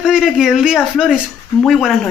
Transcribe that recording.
Despedir aquí el día, Flores. Muy buenas noches.